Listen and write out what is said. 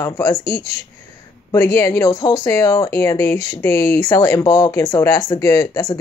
for us each. But again, you know, it's wholesale and they sell it in bulk, and so that's a good